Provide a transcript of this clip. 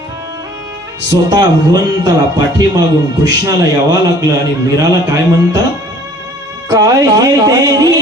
स्वतः भगवंताला पाठीमागून कृष्णाला यावा लागलं आणि मीराला काय म्हणतात? काहे तेरी.